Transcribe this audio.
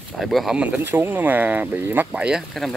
Tại bữa hổm mình tính xuống nó mà bị mắc bẫy á, cái đâm.